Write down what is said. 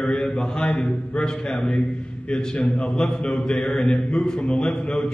Area behind the breast cavity. It's in a lymph node there, and it moved from the lymph node.